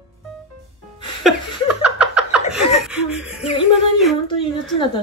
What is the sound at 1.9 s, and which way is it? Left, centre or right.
Vehicle, centre.